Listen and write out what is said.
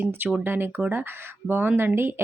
చూడడానికి కూడా బాగుందండి.